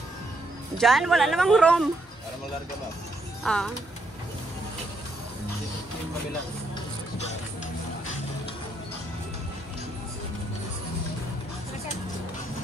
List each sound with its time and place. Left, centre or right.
0.7 s speech: centre
3.4 s speech: centre